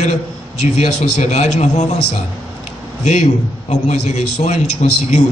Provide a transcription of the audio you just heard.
De ver a sociedade, nós vamos avançar. Veio algumas eleições, a gente conseguiu.